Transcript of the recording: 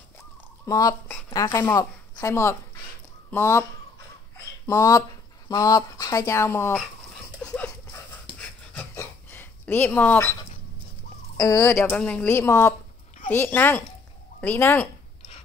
หมอบ ใครหมอบ ใครหมอบ หมอบ หมอบ หมอบ ใครจะเอาหมอบ ลิหมอบ เออ เดี๋ยวแป๊บนึง ลิหมอบ ลินั่ง ลินั่ง